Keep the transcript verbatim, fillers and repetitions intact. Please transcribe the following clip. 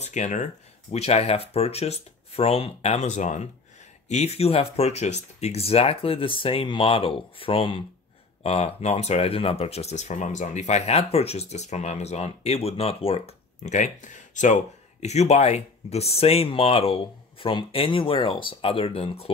Scanner, which I have purchased from Amazon. If you have purchased exactly the same model from, uh, no, I'm sorry, I did not purchase this from Amazon. If I had purchased this from Amazon, it would not work, okay? So if you buy the same model from anywhere else other than